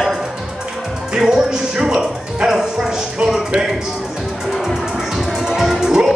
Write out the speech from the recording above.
The orange julep had a fresh coat of paint.